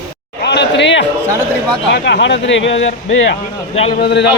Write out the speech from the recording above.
38. 37 પાકા. કાકા, 37, 2002, 40, 35.